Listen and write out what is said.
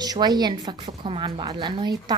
شوية نفكفكهم عن بعض لأنه هي.